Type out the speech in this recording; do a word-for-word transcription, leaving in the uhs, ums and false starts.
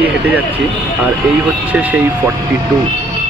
হেঁটে যাচ্ছি, আর এই হচ্ছে সেই ফর্টি টু।